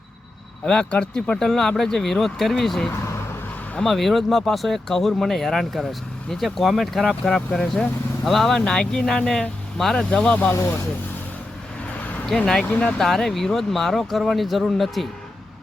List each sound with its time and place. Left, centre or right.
0.6 s speech: centre
10.1 s speech: left
11.9 s vehicle: left
13.0 s speech: centre